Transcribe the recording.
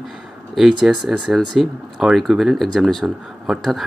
HSSLC or equivalent examination, অৰ্থাৎ।